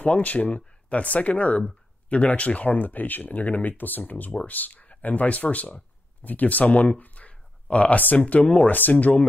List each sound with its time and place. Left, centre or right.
0.0 s speech: left
7.0 s a sound: left
7.6 s speech: left